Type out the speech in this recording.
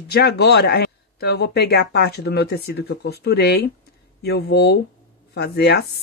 De agora, então, eu vou pegar a parte do meu tecido que eu costurei e eu vou fazer assim.